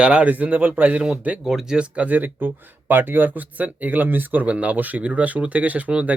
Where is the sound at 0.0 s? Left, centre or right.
Right.